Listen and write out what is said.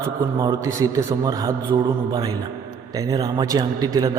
चुकून मारुती सीतेसमोर हात जोडून उभा राहिला. त्याने रामाची अंगठी तिला.